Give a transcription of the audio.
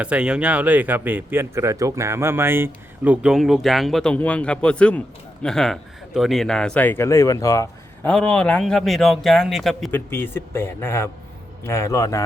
ใส่ยาวๆเลยครับนี่เปลี่ยนกระจกหนามาใหม่ลูกยงลูกยางบ่ต้องห่วงครับบ่ซึม ตัวนี้น่าใส่กันเลยวันทอเอาล้อหลังครับนี่ดอกยางนี่ครับเป็นปี 18 นะครับ ล้อหน้า